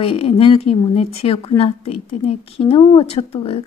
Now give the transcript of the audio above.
エネルギーもね、強くなっていてね、昨日はちょっと。